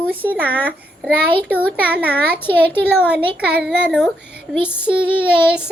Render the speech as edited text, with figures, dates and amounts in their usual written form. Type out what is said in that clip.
చూసిన రైతు తన చేతిలోని కర్రను విసిరివేశాడు.